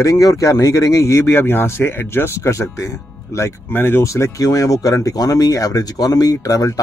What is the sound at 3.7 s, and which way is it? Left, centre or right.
Speech, left.